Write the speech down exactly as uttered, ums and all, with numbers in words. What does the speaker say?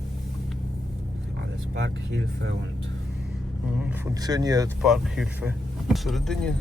Alles Parkhilfe und Мгм, Funktioniert Parkhilfe. Всередині.